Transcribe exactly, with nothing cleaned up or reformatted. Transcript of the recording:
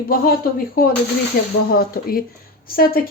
Багато виходить, дивіться, як багато. І все таке.